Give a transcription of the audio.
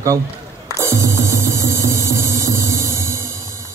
Công.